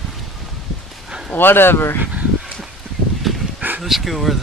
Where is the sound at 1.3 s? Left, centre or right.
Left.